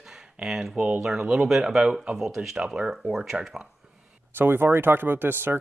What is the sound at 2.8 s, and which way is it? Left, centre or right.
Speech, centre.